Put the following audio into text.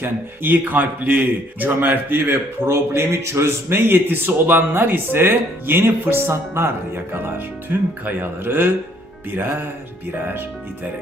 İyi kalpli, cömertliği ve problemi çözme yetisi olanlar ise yeni fırsatlar yakalar. Tüm kayaları birer birer iterek.